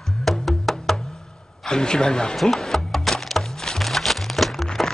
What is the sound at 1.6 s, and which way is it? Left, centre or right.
Speech, centre.